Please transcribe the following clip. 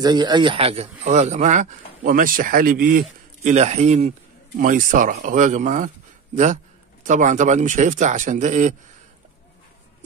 زي اي حاجة اهو يا جماعة، وامشي حالي بيه إلى حين ميسرة اهو يا جماعة. ده طبعا مش هيفتح عشان ده إيه.